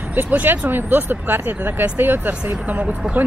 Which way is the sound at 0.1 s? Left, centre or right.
Right.